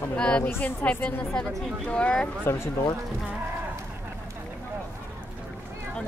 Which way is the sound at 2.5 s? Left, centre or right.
Left.